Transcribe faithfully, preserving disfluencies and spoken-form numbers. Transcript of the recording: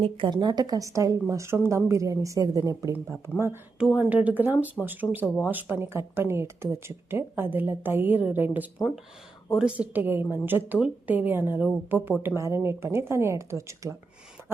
இன்னைக்கு Karnataka style mushroom தம் பிரியாணி செய்கிறதுன்னு எப்படின்னு பார்ப்போமா? Two hundred grams மஷ்ரூம்ஸை wash பண்ணி கட் பண்ணி எடுத்து வச்சுக்கிட்டு, அதில் தயிர் ரெண்டு ஸ்பூன், ஒரு சிட்டிகை மஞ்சத்தூள், தேவையான அளவு உப்பு போட்டு மேரினேட் பண்ணி தனியாக எடுத்து வச்சுக்கலாம்.